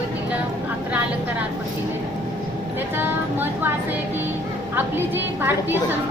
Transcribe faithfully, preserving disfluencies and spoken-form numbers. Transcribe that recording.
तिला अकरा अलंकार अर्पण केले. त्याचं महत्त्व असं आहे की आपली जी भारतीय संस्कृती.